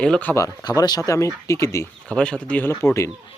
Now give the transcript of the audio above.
এগুলো খাবারের সাথে আমি কী কী দিই? খাবারের সাথে দিই হলো প্রোটিন।